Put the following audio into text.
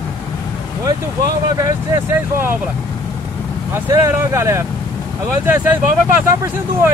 8 válvulas versus 16 válvulas. Acelerando, galera. Agora 16 válvulas vai passar por cima do 8.